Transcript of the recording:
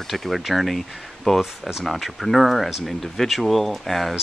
Particular journey, both as an entrepreneur, as an individual, as